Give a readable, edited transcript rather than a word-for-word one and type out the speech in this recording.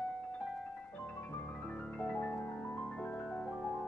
(no speech)